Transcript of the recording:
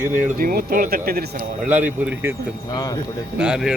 ಏನು ಹೇಳಿದ್ರು? ನೀವು ತೋಳು ತಟ್ಟಿದ್ರಿ ಸರ್ ಅವಾಗ. ಬಳ್ಳಾರಿ ಬರ್ರಿ ಅಂತ ನಾನು.